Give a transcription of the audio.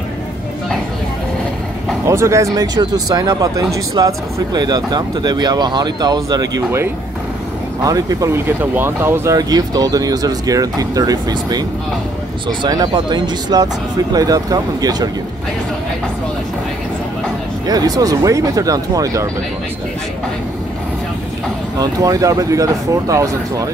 Also guys, make sure to sign up at ngslotsfreeplay.com. Today we have a $100,000 giveaway. 100 people will get a $1,000 gift. All the users guaranteed 30 free spin. So sign up at ngslotsfreeplay.com and get your gift. Yeah, this was way better than $20 bet bonus, guys. On $20 bet we got a 4,200.